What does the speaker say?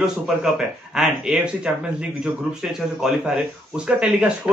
Super cup है and AFC champions league जो group stage का जो क्वालिफायर है उसका टेलीकास्ट।